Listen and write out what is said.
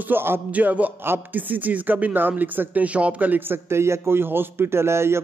दोस्तों आप जो है वो आप किसी चीज़ का भी नाम लिख सकते हैं, शॉप का लिख सकते हैं, या कोई हॉस्पिटल है या।